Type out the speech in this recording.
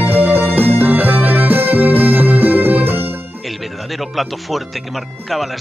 El verdadero plato fuerte que marcaba las